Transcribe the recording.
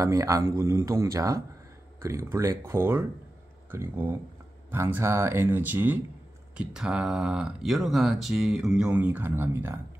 안구 눈동자, 그리고 블랙홀, 그리고 방사 에너지, 기타 여러 가지 응용이 가능합니다.